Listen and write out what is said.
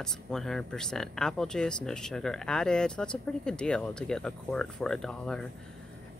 That's 100% apple juice, no sugar added. So that's a pretty good deal to get a quart for $1.